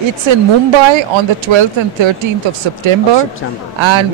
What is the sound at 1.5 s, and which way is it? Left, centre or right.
Speech, right.